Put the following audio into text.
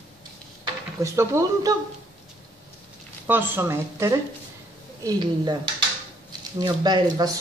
A questo punto posso mettere il mio bel